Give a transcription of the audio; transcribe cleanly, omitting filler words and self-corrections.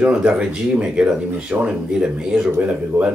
Del regime, che è la dimensione, come dire, meso, quella che il governo.